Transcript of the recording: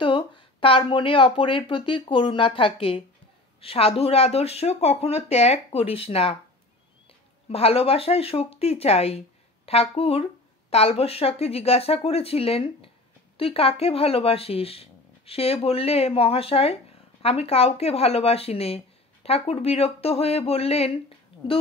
তার মনে অপরের প্রতি করুণা থাকে। সাধুর আদর্শ কখনো ত্যাগ করিস না। ভালোবাসায় শক্তি চাই। ঠাকুর তালবস্যকে জিজ্ঞাসা করেছিলেন, তুই কাকে ভালোবাসিস? সে বললে, মহাশয়, আমি কাউকে ভালোবাসি নে। ঠাকুর বিরক্ত হয়ে বললেন,